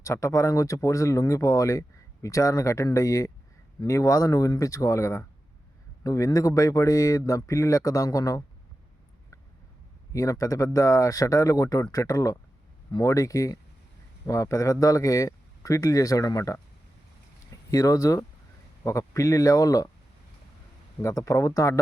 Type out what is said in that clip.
చట్టపరంగా వచ్చి పోలీసులు లొంగిపోవాలి, విచారణకు అటెండ్ అయ్యి నీ వాదన నువ్వు వినిపించుకోవాలి కదా. నువ్వు ఎందుకు భయపడి పిల్లి లెక్క దాక్కున్నావు? ఈయన పెద్ద పెద్ద షటర్లు కొట్టాడు ట్విట్టర్లో, మోడీకి పెద్ద పెద్ద వాళ్ళకి ట్వీట్లు చేసాడు అనమాట. ఈరోజు ఒక పిల్లి లెవెల్లో గత ప్రభుత్వం అడ్డం.